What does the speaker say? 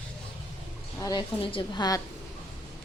আর এখন এই যে ভাত।